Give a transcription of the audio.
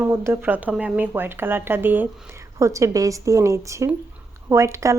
মধ্যে প্রথমে আমি হোয়াইট কালারটা দিয়ে হচ্ছে বেস দিয়ে নিচ্ছি। White colour.